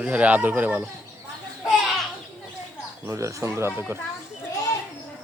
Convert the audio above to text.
আদর করে ভালো, নুরিয়ার সুন্দর আদর করে।